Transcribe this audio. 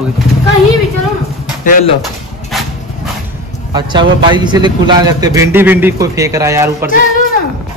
कहीं भी चलो ना। चलो। अच्छा वो बाइक इसीलिए खुला रखते, भिंडी भिंडी कोई फेंक रहा है यार ऊपर से। चलो ना।